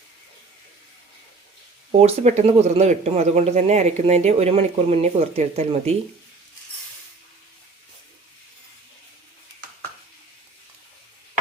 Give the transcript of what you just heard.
Oats പെട്ടെന്ന് കുതിർന്ന് കിട്ടും. അതുകൊണ്ട് തന്നെ അരയ്ക്കുന്നതിന്റെ 1 മണിക്കൂർ മുന്നേ കുതിർത്തിയെടുത്താൽ മതി.